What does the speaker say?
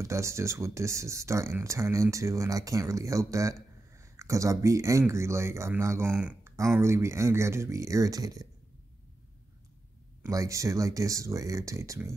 But that's just what this is starting to turn into, and I can't really help that. Because I be angry. Like, I'm not going to, I don't really be angry. I just be irritated. Like, shit like this is what irritates me.